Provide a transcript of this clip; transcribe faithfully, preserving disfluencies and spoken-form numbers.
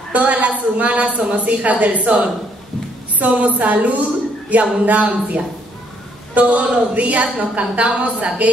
Todas las humanas somos hijas del sol. Somos salud y abundancia. Todos los días nos cantamos aquello.